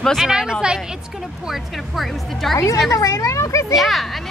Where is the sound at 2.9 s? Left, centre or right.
Left.